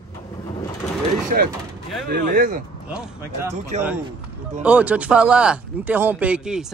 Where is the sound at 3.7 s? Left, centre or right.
Right.